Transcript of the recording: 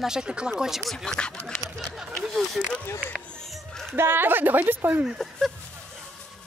Нажать на колокольчик. Всем пока-пока. Да. Давай, давай без пальмы.